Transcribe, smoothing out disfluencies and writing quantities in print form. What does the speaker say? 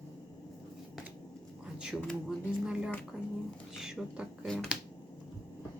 А чому вони налякані? Що таке?